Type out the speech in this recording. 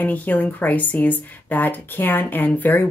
Any healing crises that can and very